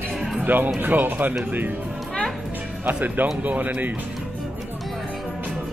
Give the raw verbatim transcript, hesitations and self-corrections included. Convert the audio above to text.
Don't go underneath. Huh? I said don't go underneath.